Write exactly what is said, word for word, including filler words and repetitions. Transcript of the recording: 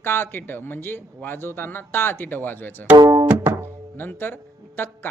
का किट म्हणजे वाजवताना ता तिट वाजवायचं. नंतर तक्का.